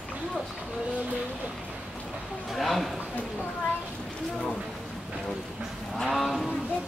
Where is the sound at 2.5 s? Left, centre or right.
Centre.